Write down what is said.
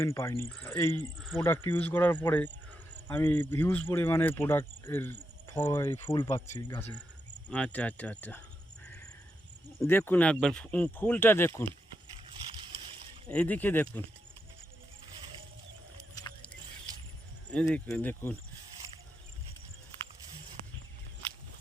পাইনি। এই product use করার পরে আমি হিউজ পরিমাণে প্রোডাক্টের ফুল পাচ্ছি গাছে। আচ্ছা আচ্ছা আচ্ছা, দেখুন একবার ফুলটা দেখুন, এদিকে দেখুন, এদিকে দেখুন।